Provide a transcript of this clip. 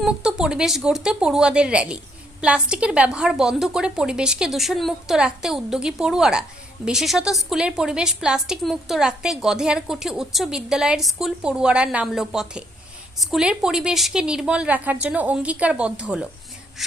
মুক্ত পরিবেশ গড়তে পড়ুয়াদের র্যালি। প্লাস্টিকের ব্যবহার বন্ধ করে পরিবেশকে দূষণমুক্ত রাখতে উদ্যোগী পড়ুয়ারা। বিশেষত স্কুলের পরিবেশ প্লাস্টিক মুক্ত রাখতে গধেয়ারকুঠি উচ্চ বিদ্যালয়ের স্কুল পড়ুয়ারা নামল পথে। স্কুলের পরিবেশকে নির্মল রাখার জন্য অঙ্গীকারবদ্ধ হলো।